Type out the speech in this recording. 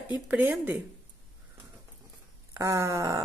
E prende a